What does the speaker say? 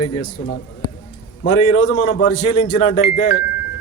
చేస్తున్నాను. మరి ఈరోజు మనం పరిశీలించినట్టయితే